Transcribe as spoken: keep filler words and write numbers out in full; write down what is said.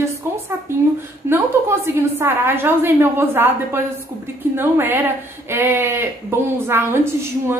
Com sapinho, não tô conseguindo sarar, já usei meu rosado, depois eu descobri que não era é, bom usar antes de um ano.